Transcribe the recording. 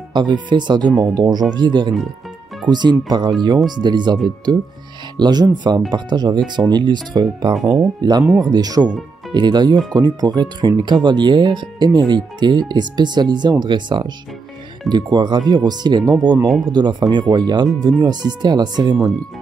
avait fait sa demande en janvier dernier. Cousine par alliance d'Elisabeth II, la jeune femme partage avec son illustre parent l'amour des chevaux. Elle est d'ailleurs connue pour être une cavalière éméritée et spécialisée en dressage. De quoi ravir aussi les nombreux membres de la famille royale venus assister à la cérémonie.